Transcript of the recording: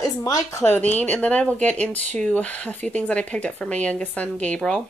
Is my clothing, and then I will get into a few things that I picked up for my youngest son, Gabriel.